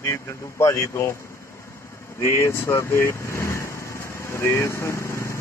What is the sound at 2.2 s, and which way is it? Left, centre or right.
Speech, left.